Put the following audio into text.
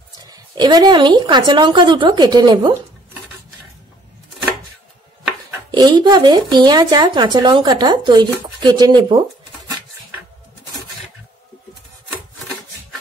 এবারে আমি কাঁচা লঙ্কা দুটো কেটে নেব। এইভাবে পেঁয়াজ আর কাঁচা লঙ্কাটা কেটে নেব।